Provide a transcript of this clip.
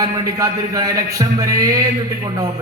വേണ്ടി കാത്തിരിക്കുക. ഇലക്ഷൻ വരെ നീട്ടിക്കൊണ്ടുപോകാൻ.